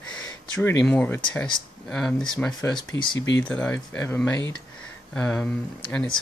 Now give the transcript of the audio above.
It's really more of a test. This is my first PCB that I've ever made, and it's